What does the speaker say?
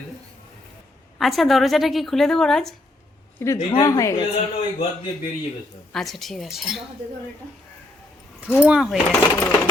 আচ্ছা, দরজাটা কি খুলে দেবো রাজ? একটু ধোঁয়া হয়ে গেছে। ওই ঘর দিয়ে বেরিয়ে গেছে। আচ্ছা ঠিক আছে, ধোঁয়া হয়ে গেছে পুরো।